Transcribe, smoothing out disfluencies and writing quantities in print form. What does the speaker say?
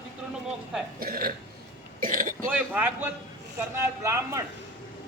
પિતૃનો મોક્ષ થાય. તો એ ભાગવત કરનાર બ્રાહ્મણ.